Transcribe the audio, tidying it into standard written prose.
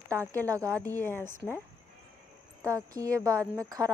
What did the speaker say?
टाँके लगा दिए हैं इसमें, ताकि ये बाद में ख़राब।